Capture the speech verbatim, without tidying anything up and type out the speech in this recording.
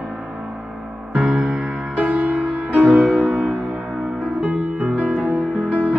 (no speech)